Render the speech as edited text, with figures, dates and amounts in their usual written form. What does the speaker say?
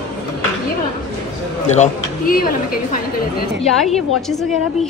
ये वाला। देखो। ये वाला मैं कह रही हूँ फाइनल कर लेते हैं। यार ये वॉचेस वगैरह भी।